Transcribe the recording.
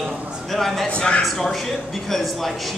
That I met down at Starship because like she.